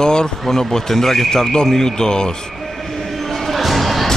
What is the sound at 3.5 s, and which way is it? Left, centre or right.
Music, centre.